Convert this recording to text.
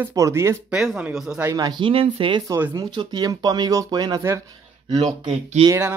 Por 10 pesos, amigos. O sea, imagínense eso, es mucho tiempo, amigos. Pueden hacer lo que quieran.